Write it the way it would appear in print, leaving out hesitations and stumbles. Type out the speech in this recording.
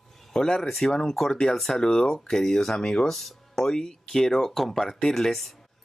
Hola, reciban un cordial saludo, queridos amigos. Hoy quiero compartirles.